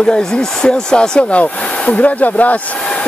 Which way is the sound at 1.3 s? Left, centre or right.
Left.